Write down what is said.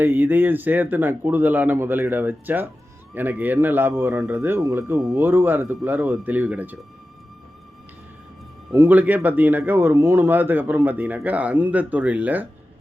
இதையும் சேர்த்து நான் கூடுதலான முதலீடை வச்சா எனக்கு என்ன லாபம் வரும்ன்றது உங்களுக்கு ஒரு வாரத்துக்குள்ளார ஒரு தெளிவு கிடைச்சிடும். உங்களுக்கே பார்த்தீங்கன்னாக்கா ஒரு 3 மாதத்துக்கு அப்புறம் பார்த்தீங்கன்னாக்கா அந்த தொழிலில்.